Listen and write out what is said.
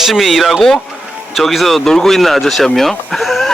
열심히 일하고 저기서 놀고 있는 아저씨 한 명.